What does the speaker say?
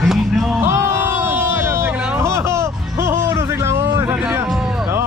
¡Oh! No se clavó. ¡Oh, no se clavó! Esa tenía. No.